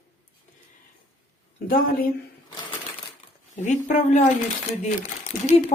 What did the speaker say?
Далі відправляю сюди дві.